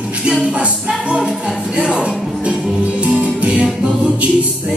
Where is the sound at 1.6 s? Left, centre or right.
Centre; by 4.5 s right.